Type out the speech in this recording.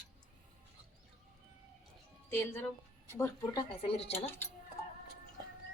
तेल जरा भरपूर टाकायचं मिरच्याला.